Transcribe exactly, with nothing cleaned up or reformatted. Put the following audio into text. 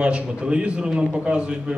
Бачимо телевізором, нам показують.